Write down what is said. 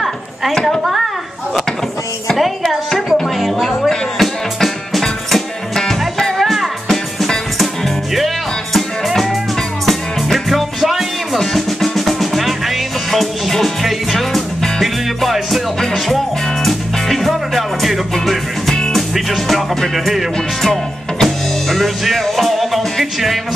Ain't no lie. They ain't got Superman like we do. Ain't that right? Yeah. Here comes Amos. Now Amos Moses was a Cajun. He lived by himself in the swamp. He hunted alligator for living. He just knocked him in the head with a stomp. The Louisiana law gonna get you, Amos.